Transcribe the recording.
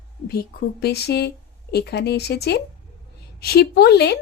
ভিক্ষুক বেশে এখানে এসেছেন? শিব বললেন,